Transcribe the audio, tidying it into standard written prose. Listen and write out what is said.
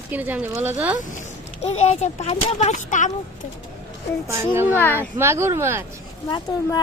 কিনেছি আমরা, বলো তো? এই যে পাঞ্জা মাছ, তাবুক। পাঙ্গা মাছ, মাগুর মাছ। মাতুর।